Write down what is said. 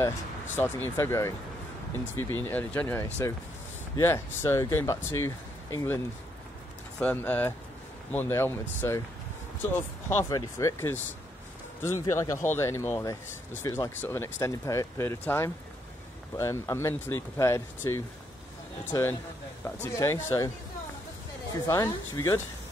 Starting in February, interview being early January. So yeah, so going back to England from Monday onwards, so sort of half ready for it because it doesn't feel like a holiday anymore. This just feels like sort of an extended period of time. But I'm mentally prepared to return back to UK, so should be fine, should be good.